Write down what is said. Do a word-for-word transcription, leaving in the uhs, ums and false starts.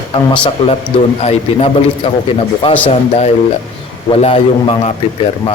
Ang masaklap doon ay pinabalik ako kinabukasan dahil wala yung mga pipirma.